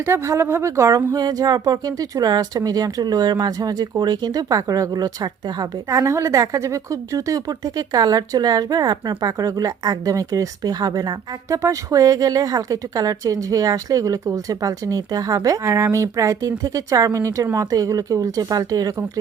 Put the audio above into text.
এটা ভালোভাবে গরম হয়ে যাওয়ার পর কিন্তু চুলার আঁচটা মিডিয়াম টু লো এর মাঝামাঝি করে কিন্তু পাকোড়াগুলো ছাড়তে হবে। তা না হলে দেখা যাবে খুব দ্রুত উপর থেকে কালার চলে আসবে আর আপনার পাকোড়াগুলো একদমই ক্রিস্পি হবে না। একটা পাশ হয়ে গেলে হালকা একটু কালার চেঞ্জ হয়ে আসলে এগুলোকে উল্টে পাল্টে নিতে হবে। আর আমি প্রায় 3 থেকে 4 মিনিটের মতো এগুলোকে উল্টে পাল্টে এরকম।